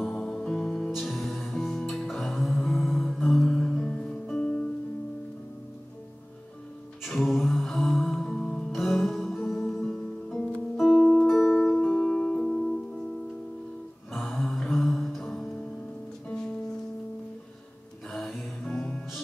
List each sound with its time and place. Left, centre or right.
0.0 s music: centre
2.6 s singing bowl: centre
3.4 s music: centre
7.2 s music: centre
8.3 s music: centre
8.7 s music: centre
12.0 s music: centre
14.1 s music: centre
18.1 s music: centre